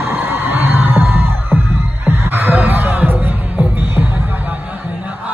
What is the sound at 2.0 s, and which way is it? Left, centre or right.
Music, right.